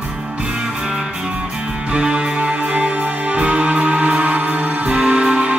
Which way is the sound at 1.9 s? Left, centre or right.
Right.